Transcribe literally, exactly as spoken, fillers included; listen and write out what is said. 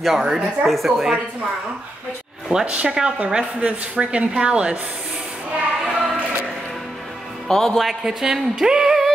Yard, That's our pool basically. party tomorrow. Let's check out the rest of this freaking palace. All black kitchen. Damn!